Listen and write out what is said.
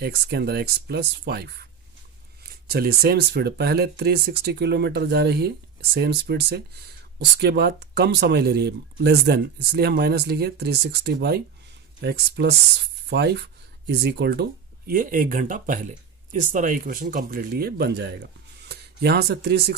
x के अंदर x plus 5। चलिए सेम स्पीड, पहले 360 किलोमीटर जा रही है सेम स्पीड से, उसके बाद कम समय ले रही है लेस देन, इसलिए हम माइनस लिखे 360 by x plus 5 is equal to ये 1 घंटा पहले। इस तरह इक्वेशन कंप्लीटली ये बन जाएगा। यहाँ से 360।